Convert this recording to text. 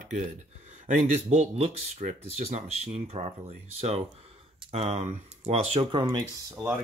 Good. I mean, this bolt looks stripped. It's just not machined properly. So while Showchrome makes a lot of